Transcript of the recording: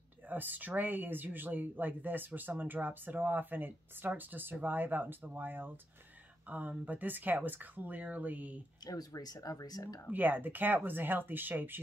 A stray is usually like this, where someone drops it off and it starts to survive out into the wild. But this cat was clearly... It was a recent dog. Yeah, the cat was a healthy shape. She